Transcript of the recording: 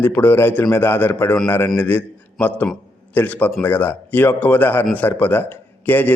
ఇప్పుడు రైతుల మీద ఆధారపడి ఉన్నారనేది మొత్తం తెలిసిపోతుంది కదా. ఈ ఒక్క ఉదాహరణ సరిపోదా? కేజీ.